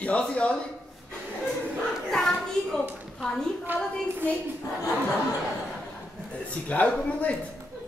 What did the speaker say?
Ja, Sie alle. Den Eindruck habe ich allerdings nicht. Sie glauben mir nicht.